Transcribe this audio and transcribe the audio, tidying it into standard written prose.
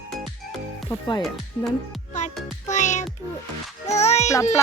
പപ്പായ എന്താണ്? പപ്പായ.